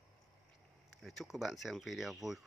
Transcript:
Chúc các bạn xem video vui.